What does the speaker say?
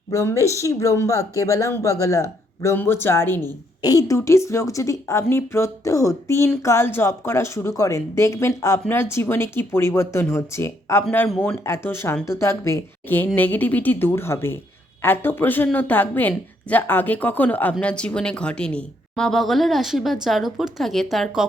ব্রহ্মেশ্বী ব্রহ্মা কেবলং বগলা ব্রহ্মচারিণী। এই দুটি শ্লোক যদি আপনি প্রত্যহ 3 কাল জপ করা শুরু করেন, দেখবেন আপনার জীবনে কি পরিবর্তন হচ্ছে। আপনার মন এত শান্ত থাকবে, নেগেটিভিটি দূর হবে, এত প্রসন্ন থাকবেন যা আগে কখনো আপনার জীবনে ঘটেনি। মা বগলার আশীর্বাদ যার ওপর থাকে তার।